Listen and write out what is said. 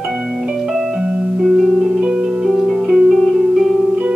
(no speech)